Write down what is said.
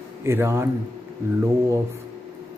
Iran low of.